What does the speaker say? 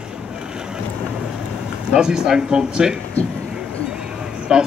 Das ist ein Konzept, das